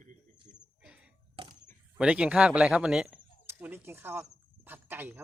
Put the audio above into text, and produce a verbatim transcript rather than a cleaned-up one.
วันนี้กินข้าวกับอะไรครับวันนี้ วันนี้กินข้าวผัดไก่ครับ